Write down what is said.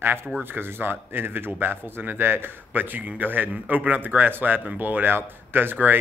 afterwards because there's not individual baffles in the deck, but you can go ahead and open up the GrassFlap and blow it out. Does great.